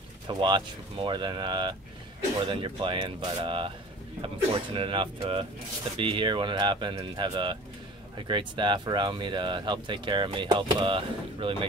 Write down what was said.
To watch more than you're playing, but I've been fortunate enough to be here when it happened and have a great staff around me to help take care of me, help really make.